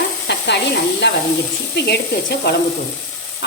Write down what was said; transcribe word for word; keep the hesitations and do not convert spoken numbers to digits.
தக்காளி நல்லா வதங்கிருச்சு. இப்போ எடுத்து வச்ச குழம்பு தூள்.